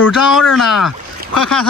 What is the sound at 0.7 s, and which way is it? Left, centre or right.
Rowboat, left.